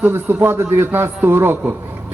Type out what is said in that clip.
Листопада 2019 року.